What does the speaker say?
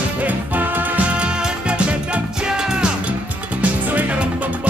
They find a bit of jam. Swing.